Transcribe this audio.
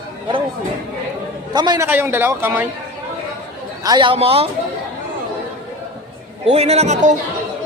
Parang okay. Kamay na kayong dalawa, kamay. Ayaw mo? Uwi na lang ako.